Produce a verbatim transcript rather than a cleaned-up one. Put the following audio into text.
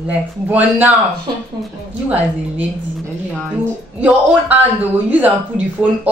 Like, but now, you as a lady, Any hand. You your own hand go use and put the phone.